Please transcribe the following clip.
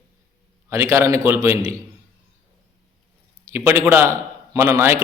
అధికారాన్ని కోల్పోయింది. ఇప్పటికి కూడా మన నాయకులు.